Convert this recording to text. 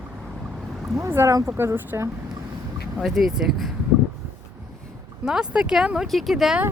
Ну, зараз вам покажу ще. Ось дивіться як. У нас таке, ну тільки де.